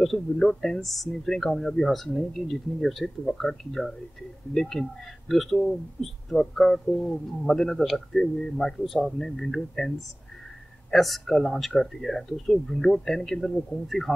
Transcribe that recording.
दोस्तों, विंडो 10 ने उतनी कामयाबी हासिल नहीं की जितनी कि उससे तवक्को की जा रही थी, लेकिन दोस्तों उस तवक्को को मद्देनज़र रखते हुए माइक्रोसॉफ्ट ने विंडो 10 S का लॉन्च कर दिया है। दोस्तों, विंडो 10 के अंदर वो कौन सी।